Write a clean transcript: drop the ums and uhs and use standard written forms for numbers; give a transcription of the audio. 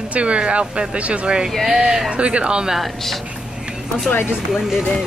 To her outfit that she was wearing. Yes. So we could all match. Also, I just blended in.